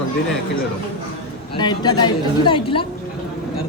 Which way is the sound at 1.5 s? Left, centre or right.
Centre.